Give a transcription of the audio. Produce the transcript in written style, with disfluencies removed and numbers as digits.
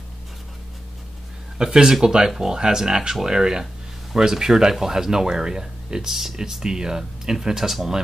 A physical dipole has an actual area, whereas a pure dipole has no area. It's the infinitesimal